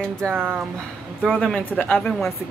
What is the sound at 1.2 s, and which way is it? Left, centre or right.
Speech, centre.